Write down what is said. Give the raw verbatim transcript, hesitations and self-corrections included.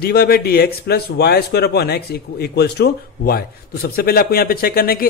D Y by d x plus y square upon x equals to y. तो सबसे पहले आपको यहाँ पे चेक करना है कि।